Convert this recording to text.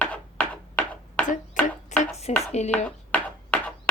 Tık tık tık ses geliyor.